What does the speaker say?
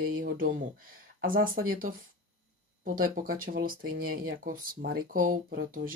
Jejího domu. A v zásadě to poté pokračovalo stejně jako s Marikou, protože